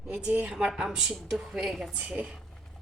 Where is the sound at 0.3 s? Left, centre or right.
Right.